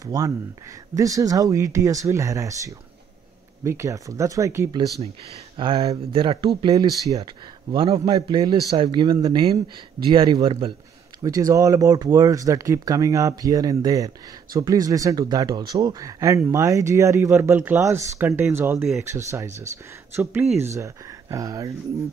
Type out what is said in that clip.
1. This is how ETS will harass you. Be careful. That's why I keep listening. There are two playlists here. One of my playlists I've given the name GRE Verbal, which is all about words that keep coming up here and there. So please listen to that also. And my GRE Verbal class contains all the exercises. So please